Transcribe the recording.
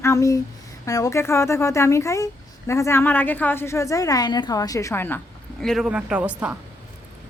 আমি মানে ওকে খাওয়াতে খাওয়াতে আমি খাই, দেখা যায় আমার আগে খাওয়া শেষ হয়ে যায়, রায়ানের খাওয়া শেষ হয় না, এরকম একটা অবস্থা।